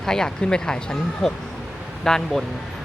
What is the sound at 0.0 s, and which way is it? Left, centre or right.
Speech, centre.